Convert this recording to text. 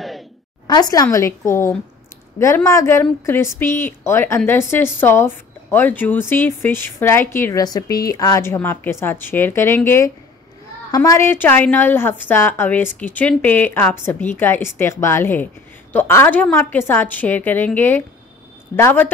अस्सलाम वालेकुम। गर्मा गर्म क्रिस्पी और अंदर से सॉफ्ट और juicy fish fry की रेसिपी आज हम आपके साथ शेयर करेंगे। हमारे चैनल हफ्सा अवैस किचन पे आप सभी का इस्तकबाल है। तो आज हम आपके साथ शेयर करेंगे दावत।